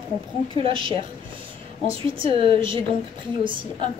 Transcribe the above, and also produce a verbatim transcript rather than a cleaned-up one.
On prend que la chair. Ensuite, euh, j'ai donc pris aussi un